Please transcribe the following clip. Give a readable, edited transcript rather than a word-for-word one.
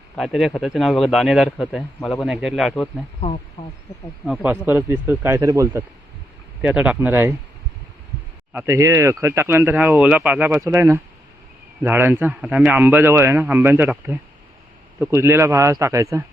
काहीतरी या खताचं नाव बघा, दाणेदार खत आहे, मला पण एक्झॅक्टली आठवत नाही. फॉस्फरस बिस्फरस काहीतरी बोलतात, ते आता टाकणार आहे. आता हे खत टाकल्यानंतर हा ओला पालापाचोळा आहे ना झाडांचा, आता आम्ही आंब्याजवळ आहे ना, आंब्यांचा टाकतोय, तो कुजलेला भाग टाकायचा.